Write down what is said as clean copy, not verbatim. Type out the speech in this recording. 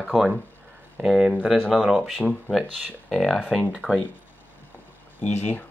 On. There is another option which I find quite easy.